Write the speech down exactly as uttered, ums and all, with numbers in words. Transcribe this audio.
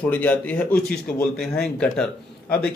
छोड़ी जाती है, उस चीज को बोलते हैं गटर। अब देखिए।